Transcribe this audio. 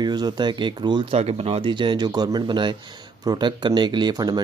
Use होता है कि एक रूल ताकि बना दी जाए जो गवर्नमेंट बनाए प्रोटेक्ट करने के लिए।